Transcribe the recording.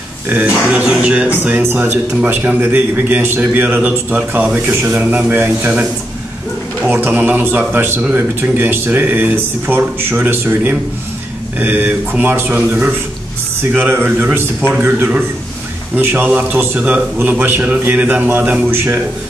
Biraz önce Sayın Saadettin Başkan dediği gibi gençleri bir arada tutar, kahve köşelerinden veya internet ortamından uzaklaştırır ve bütün gençleri spor, şöyle söyleyeyim, kumar söndürür, sigara öldürür, spor güldürür. İnşallah Tosya'da bunu başarır. Yeniden madem bu işe